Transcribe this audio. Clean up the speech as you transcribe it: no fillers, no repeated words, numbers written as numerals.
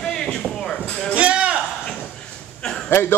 Paying you for? Yeah! Hey,